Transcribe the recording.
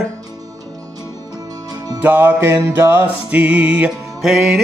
Dark and dusty, painted.